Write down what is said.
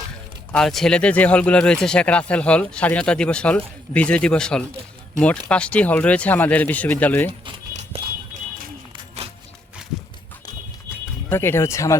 আর ছেলেদের যে হলগুলো রয়েছে শেখ রাসেল হল, স্বাধীনতা দিবস হল, বিজয় দিবস হল, মোট 5টি হল রয়েছে আমাদের বিশ্ববিদ্যালয়ে। এটা হচ্ছে আমাদের।